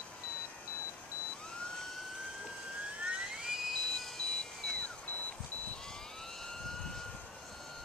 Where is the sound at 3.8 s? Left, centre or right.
Centre.